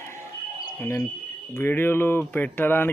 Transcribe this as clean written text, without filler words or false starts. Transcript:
నేను వీడియోలు పెట్టడానికి.